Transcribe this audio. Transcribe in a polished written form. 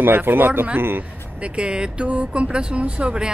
La forma de que tú compras un sobre.